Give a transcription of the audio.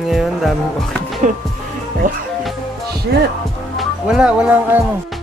Ngayon, daming okay. Shit! Walang ano.